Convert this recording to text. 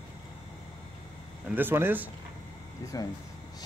And this one is? This one is.